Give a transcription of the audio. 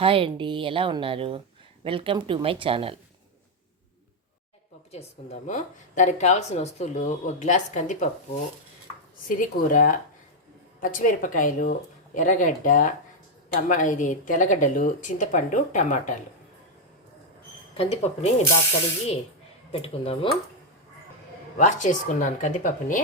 Hi అండి, ఎలా ఉన్నారు? Welcome to my channel. పప్పు చేసుకుందాము. దానికి కావాల్సిన వస్తువులు: ఒక గ్లాస్ కందిపప్పు, సిరికూర, పచ్చిమిరపకాయలు, ఎర్రగడ్డ, ఇది తెల్లగడ్డలు, చింతపండు, టమాటాలు. కందిపప్పుని బాగా కడిగి పెట్టుకుందాము. వాష్ చేసుకున్నాను కందిపప్పుని.